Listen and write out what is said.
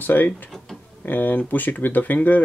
Side and push it with the finger.